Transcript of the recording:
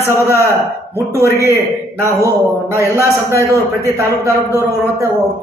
ವಿಧಾನಸಭಾದ ಮುಟ್ಟುವರೆಗೆ ನಾವು ಎಲ್ಲ ಸಮುದಾಯದವರು ಪ್ರತಿ ತಾಲೂಕುದವರು ಅವ್ರ.